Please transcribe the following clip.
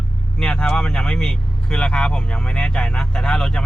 เนี่ยถ้าว่ามันยังไม่มีคือราคาผมยังไม่แน่ใจนะ แต่ถ้ารถยัง